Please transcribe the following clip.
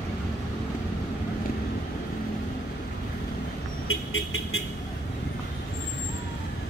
(no speech)